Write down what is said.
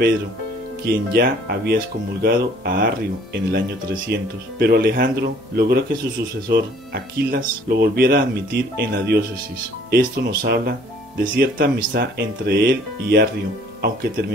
Pedro, quien ya había excomulgado a Arrio en el año 300. Pero Alejandro logró que su sucesor, Aquilas, lo volviera a admitir en la diócesis. Esto nos habla de cierta amistad entre él y Arrio, aunque terminó.